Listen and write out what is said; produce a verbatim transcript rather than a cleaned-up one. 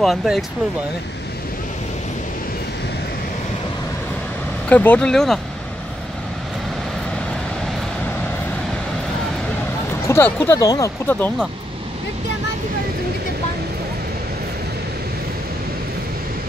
अन्त एक्सप्लोर भयो नि। खै बोतल ल्याउ न। खुट्टा खुट्टा धोउ न, खुट्टा धोउ न। त्यहाँ माथिबाट जाउँ कि त्यो पानी।